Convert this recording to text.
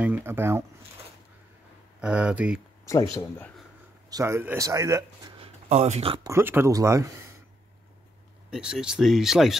About the slave cylinder. So they say that, oh, if your clutch pedal's low, it's the slave.